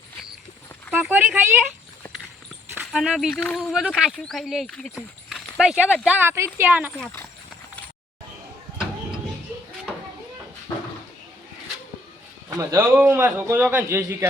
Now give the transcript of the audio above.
પકોડી ખાઈએ અને બીજું બધું ખાસું ખાઈ લઈએ. પૈસા બધા વાપરી જ દેવાના છે આપણે. આમાં જવું મારા છોકરો જો કાંઈ જે શીખે.